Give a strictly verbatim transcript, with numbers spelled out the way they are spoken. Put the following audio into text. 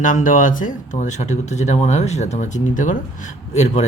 নাম দেওয়া আছে, তোমাদের সঠিক উত্তর যেটা মনে হবে সেটা তোমরা চিহ্নিত করো। এরপরে।